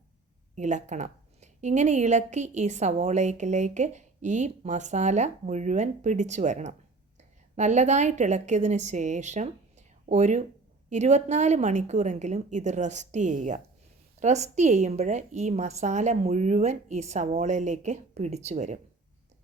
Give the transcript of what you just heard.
ഇളക്കണം. ഇങ്ങനെ ഇളക്കി ഈ സവോളയിലേക്ക് ഈ മസാല മുഴുവൻ പിടിച്ചു വരണം. നല്ലതായിട്ട് ഇളക്കിയതിന് ശേഷം ഒരു 24 മണിക്കൂറെങ്കിലും ഇത് റെസ്റ്റ് ചെയ്യുക. റെസ്റ്റ് ചെയ്യുമ്പോൾ ഈ മസാല മുഴുവൻ ഈ സവോളയിലേക്ക് പിടിച്ചു വരും.